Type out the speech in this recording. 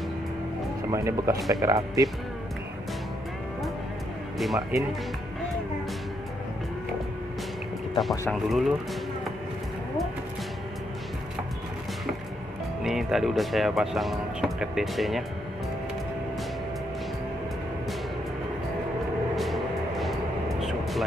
Sama ini bekas speaker aktif 5 in. Kita pasang dulu lur. Ini tadi udah saya pasang soket DC nya. Supply.